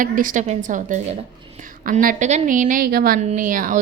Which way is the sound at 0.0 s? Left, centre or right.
Right.